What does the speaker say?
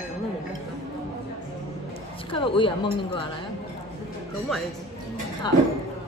연어 못 먹죠. 시카고 오이 안 먹는 거 알아요? 너무 알지. 아.